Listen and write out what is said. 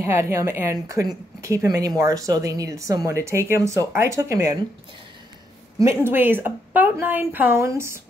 Had him and couldn't keep him anymore, so they needed someone to take him, so I took him in. Mittens weighs about 9 pounds.